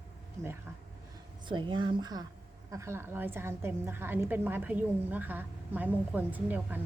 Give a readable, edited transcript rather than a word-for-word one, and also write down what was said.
เห็นไหมคะ สวยงามค่ะอักขระรอยจานเต็มนะคะ อันนี้เป็นไม้พยุงนะคะ ไม้มงคลเช่นเดียวกัน